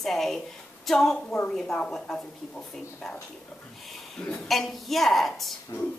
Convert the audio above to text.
Say, don't worry about what other people think about you. And yet,